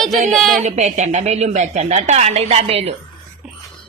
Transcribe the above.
ബലു പേറ്റണ്ട, balloon പേറ്റണ്ട കേട്ടോ. ആണ്ട, ഇതാ ബലു.